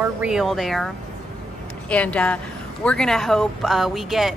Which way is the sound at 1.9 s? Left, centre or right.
Centre.